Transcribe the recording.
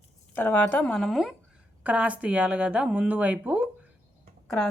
తర్వాత మనము క్రాస్ తీయాలి కదా, ముందు వైపు క్రాస్.